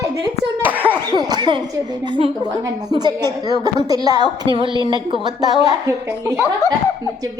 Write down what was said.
Diretso na. Diretso din na kabuangan mo. Sakit lugang tilaok ni muli nagkumatawa. Kali. Medyo.